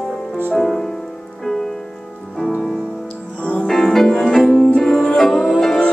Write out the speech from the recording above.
Berkeley Square.